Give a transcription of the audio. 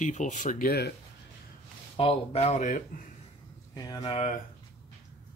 People forget all about it, and.